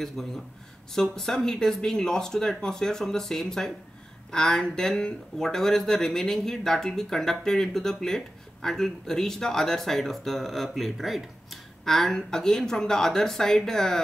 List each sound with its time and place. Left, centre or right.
0.2 s speech: centre